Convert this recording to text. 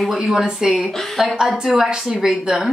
What you want to see. Like, I do actually read them.